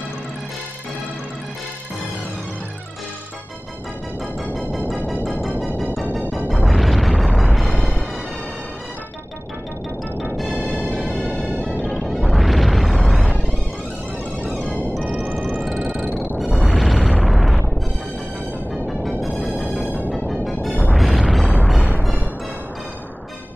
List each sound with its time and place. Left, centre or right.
5.0 s music: centre
6.5 s music: centre
11.1 s music: right
12.1 s smash: centre
14.5 s music: left
15.6 s music: centre
18.9 s music: centre